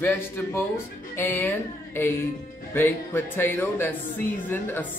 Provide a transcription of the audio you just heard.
Vegetables and a baked potato that's seasoned, a